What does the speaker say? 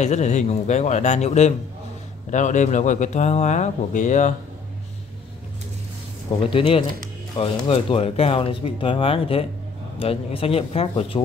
Rất điển hình của một cái gọi là đa niệu đêm. Đa niệu đêm là cái thoái hóa của cái tuyến yên ấy. Ở những người tuổi cao nó sẽ bị thoái hóa như thế. Đấy, những cái xét nghiệm khác của chú.